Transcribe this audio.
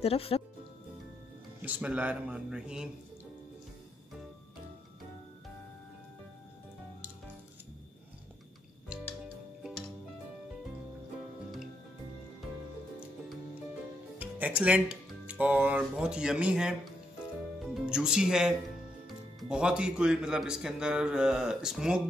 तरफ। बिस्मिल्लाहिर्रहमानिर्रहीम। एक्सलेंट और बहुत यमी है, जूसी है, बहुत ही कोई मतलब इसके अंदर स्मोक।